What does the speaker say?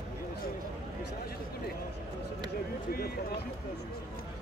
C'est déjà vu, c'est.